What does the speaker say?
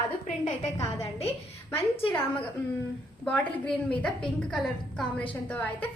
కాదు, ప్రింట్ అయితే కాదండి. మంచి బాటిల్ గ్రీన్ మీద పింక్ కలర్ కాంబినేషన్తో అయితే.